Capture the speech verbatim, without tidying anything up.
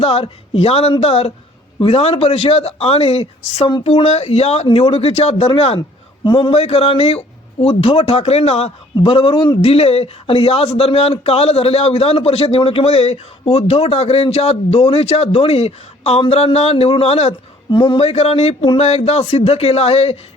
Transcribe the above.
यानंतर विधान परिषद आणि संपूर्ण या निवडणुकीच्या दरम्यान मुंबईकरांनी उद्धव ठाकरेंना भरभरून दिले आणि याच दरम्यान काल झालेल्या विधान परिषद निवडणुकीमध्ये उद्धव ठाकरेंच्या दोन्हीच्या दोन्ही आमदारांना निवडून आणत मुंबईकरांनी पुन्हा एकदा सिद्ध केलं आहे.